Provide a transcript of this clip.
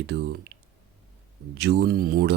June 3.